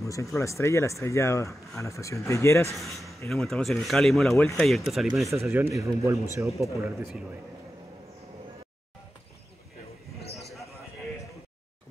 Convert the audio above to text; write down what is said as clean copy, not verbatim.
Centro a La Estrella, La Estrella a la estación de Lleras. Ahí nos montamos en el cable, dimos la vuelta y ahorita salimos en esta estación y rumbo al Museo Popular de Siloé.